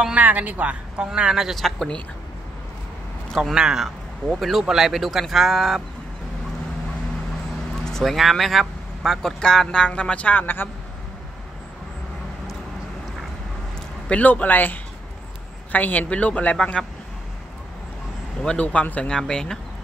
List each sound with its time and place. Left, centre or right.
0.0 s speech: centre
3.3 s a sound: centre
3.5 s speech: centre
7.8 s speech: centre; by 10.7 s left
14.0 s a man's voice: centre
18.4 s speech: centre